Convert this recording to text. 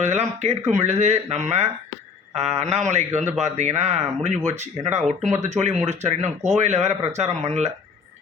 இதெல்லாம் கேட்கும் பொழுது நம்ம அண்ணாமலைக்கு வந்து பார்த்தீங்கன்னா முடிஞ்சு போச்சு. என்னடா ஒட்டுமொத்த சோழியும் முடிச்சிட்டார், இன்னும் கோவையில் வேறு பிரச்சாரம் பண்ணல.